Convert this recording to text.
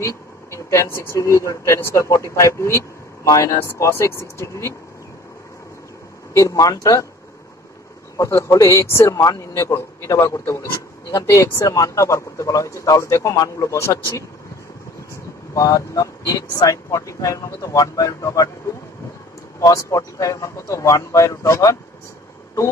Into tan 60 degree equal to tan square 45 degree minus cosec 60 degree এর মানটা, অর্থাৎ হলে x এর মান নির্ণয় করো, এটা বার করতে বলেছে। এখান থেকে x এর মানটা বার করতে বলা হয়েছে। তাহলে দেখো, মানগুলো বসাচ্ছি বা দিলাম। X sin 45 এর মান কত? 1 by root over 2। Cos 45 এর মান কত? 1 by root over 2।